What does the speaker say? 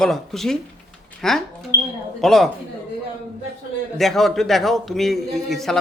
বলো খুশি? হ্যাঁ বলো, দেখাও একটু দেখাও তুমি। সালাম।